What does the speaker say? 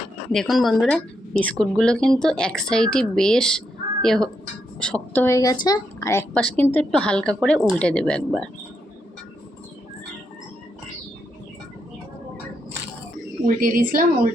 দেখুন বন্ধুরা, বিস্কুটগুলো কিন্তু এক সাইডে বেশ শক্ত হয়ে গেছে, আর এক পাশ কিন্তু একটু হালকা করে উল্টে দেবো একবার। উল্টে দিয়েছিলাম।